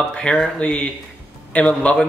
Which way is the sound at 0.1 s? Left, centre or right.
Centre.